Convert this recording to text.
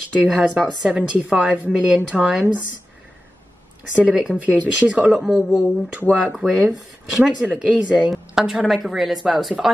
Do hers about 75 million times. Still a bit confused, but she's got a lot more wall to work with. She makes it look easy. I'm trying to make a reel as well, so if I